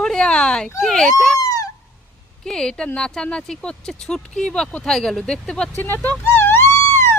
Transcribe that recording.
আয়। কে এটা? কে এটা নাচানাচি করছে? ছুটকি বা কোথায় গেল দেখতে পাচ্ছি না তো।